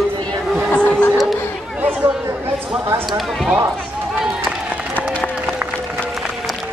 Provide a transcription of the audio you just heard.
Let's go to their pets one last round of applause.